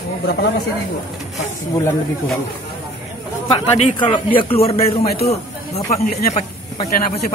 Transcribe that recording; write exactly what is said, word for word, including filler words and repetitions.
Oh, berapa lama sini, Bu? Sebulan lebih kurang. Pak, tadi kalau dia keluar dari rumah itu, Bapak ngelihatnya pakaian apa sih, Pak?